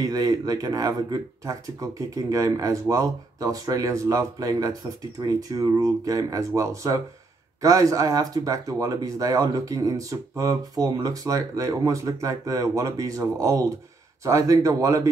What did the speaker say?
They can have a good tactical kicking game as well. The Australians love playing that 50-22 rule game as well. So, guys, I have to back the Wallabies. They are looking in superb form. Looks like they almost look like the Wallabies of old. So I think the Wallabies.